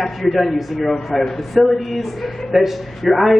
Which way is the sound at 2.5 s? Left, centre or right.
Centre.